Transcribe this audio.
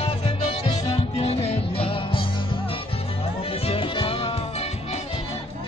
De noche santiagueña, amo que se acaba.